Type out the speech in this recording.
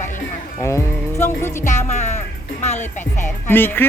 เองค่ะ โอ้ ช่วงพฤศจิกามาเลย800,000 มีคลิป